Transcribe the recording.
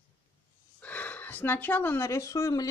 Сначала нарисуем.